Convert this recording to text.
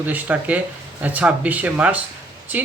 উপদেষ্টাকে 26শে মার্চ চীন।